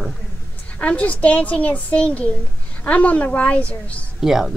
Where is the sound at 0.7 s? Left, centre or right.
Centre.